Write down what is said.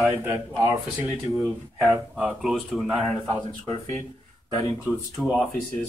That our facility will have close to 900,000 square feet. That includes two offices.